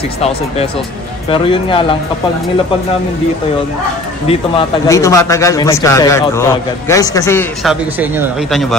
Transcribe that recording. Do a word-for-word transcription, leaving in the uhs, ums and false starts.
six thousand pesos. Pero yun nga lang, kapag nilapag namin dito yon, hindi tumatagal. Hindi tumatagal, May ubos kaagad. nagche-check out Oh. kaagad. Guys, kasi sabi ko sa inyo, nakita nyo ba?